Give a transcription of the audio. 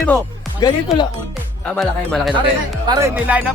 Mo, ganito lang. Ah, malaki, malaki na kayo. Pare, niline up.